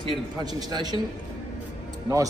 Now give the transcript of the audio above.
Here to the punching station. Nice.